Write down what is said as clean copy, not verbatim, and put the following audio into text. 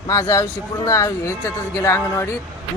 माझं आयुष्य पूर्ण ह्याच्यातच गेलं अंगणवाडीत.